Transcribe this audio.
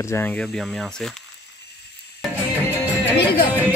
जाएंगे अभी हम यहाँ से।